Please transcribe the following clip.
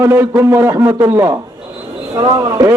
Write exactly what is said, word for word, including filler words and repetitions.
আলাইকুম ওয়া রাহমাতুল্লাহ।